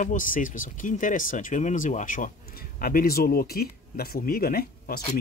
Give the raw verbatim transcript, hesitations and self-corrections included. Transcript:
Vocês, pessoal, que interessante, pelo menos eu acho, ó. A abelha isolou aqui da formiga, né? Ó, as formigas.